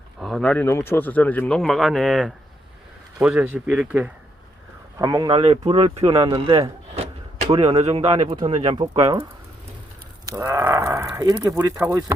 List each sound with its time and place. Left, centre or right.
0.2 s speech: centre
10.3 s speech: centre